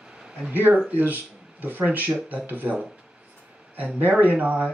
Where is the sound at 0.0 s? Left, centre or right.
Centre.